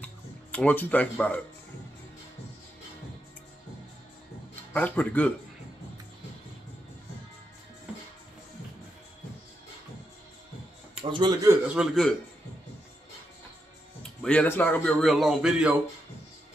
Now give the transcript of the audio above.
What you think about it? That's pretty good. That's really good. That's really good. But yeah, that's not gonna be a real long video.